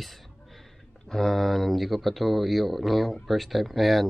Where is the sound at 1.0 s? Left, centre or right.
Centre.